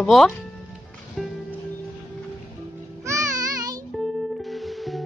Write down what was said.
Bo.